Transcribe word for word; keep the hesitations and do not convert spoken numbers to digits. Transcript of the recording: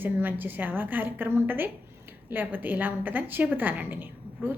మంచి సేవా కార్యక్రమం ఉంటుంది, లేకపోతే ఇలా ఉంటుందని చెబుతానండి నేను. ఇప్పుడు.